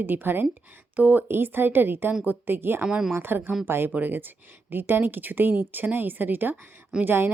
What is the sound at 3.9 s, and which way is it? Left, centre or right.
A woman's voice, right.